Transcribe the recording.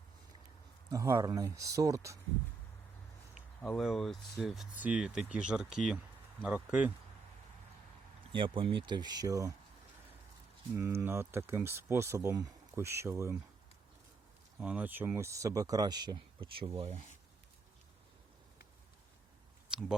Гарний сорт, але ось в ці такі жаркі роки я помітив, що таким способом кущовим воно чомусь себе краще почуває.